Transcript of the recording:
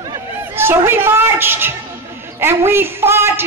So we marched and we fought.